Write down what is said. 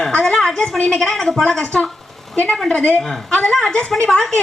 அதெல்லாம் அட்ஜஸ்ட் பண்ணி இன்னைக்கெல்லாம் எனக்கு பல கஷ்டம். என்ன பண்றது? அதெல்லாம் அட்ஜஸ்ட் பண்ணி வாழ்க்கையை.